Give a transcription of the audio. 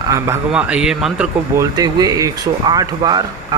भगवान ये मंत्र को बोलते हुए 108 बार।